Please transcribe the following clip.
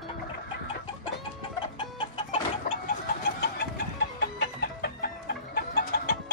(no speech)